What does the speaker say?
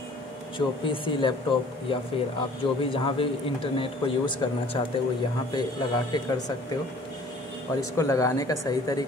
जो PC, laptop या फिर आप जो भी जहाँ भी इंटरनेट को यूज़ करना चाहते हो वो यहाँ पे लगा के कर सकते हो। और इसको लगाने का सही तरीका।